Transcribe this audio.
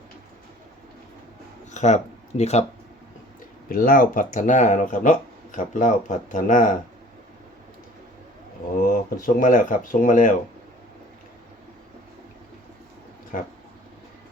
ครับนี่ครับ เป็นลาวพัฒนาเนาะครับเนาะครับลาวพัฒนา โอ้เพิ่นส่งมาแล้วครับส่งมาแล้ว ครับ